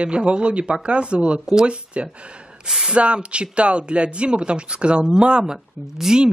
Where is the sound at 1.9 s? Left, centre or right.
Right.